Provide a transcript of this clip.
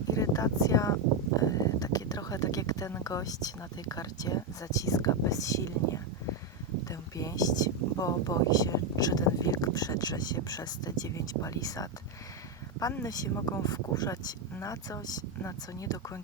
Irytacja, takie trochę tak jak ten gość na tej karcie, zaciska bezsilnie tę pięść, bo boi się, że ten wilk przedrze się przez te 9 palisad. Panny się mogą wkurzać na coś, na co nie do końca.